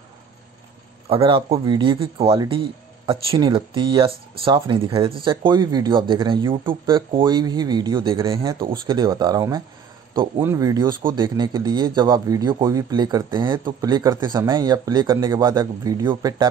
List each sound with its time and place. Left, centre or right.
1.0 s a man's voice: right